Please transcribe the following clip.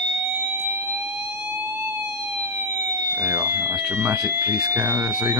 There you are, nice dramatic police car. So you